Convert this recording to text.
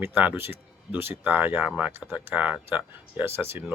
Khemiyā tusitā yāmā kaṭṭhakā ca yasassino.